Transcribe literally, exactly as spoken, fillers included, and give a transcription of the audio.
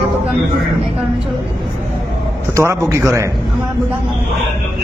তোকে আমি খুঁজবো না, এই কারণে চলে যেতেছে। তো তোমার আব্বু কি করে? আমার আব্বু ডাকাত।